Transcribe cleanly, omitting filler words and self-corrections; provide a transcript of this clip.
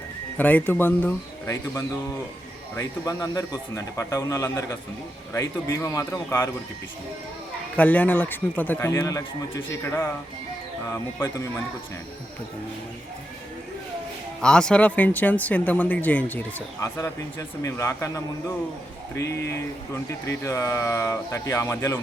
రైతు బంధు? రైతు బంధు అందరికి వస్తుంది, అంటే పట్టా ఉన్న వాళ్ళందరికీ వస్తుంది. రైతు బీమా మాత్రం ఒక ఆరుగురికి ఇప్పించింది. కళ్యాణ లక్ష్మి పథకం? కళ్యాణ లక్ష్మి వచ్చేసి ఇక్కడ 39 మందికి వచ్చినాయండి. 39 మంది. ఆసరా పెన్షన్స్ ఎంతమందికి చేయించారు సార్? ఆసరా పింఛన్స్ మేము రాకన్నా ముందు 320, 330 ఆ మధ్యలో.